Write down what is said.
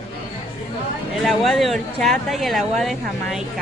El agua de horchata y el agua de Jamaica.